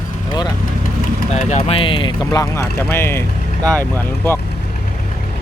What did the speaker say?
รถอะ แต่จะไม่กำลังอาจจะไม่ได้เหมือนพวก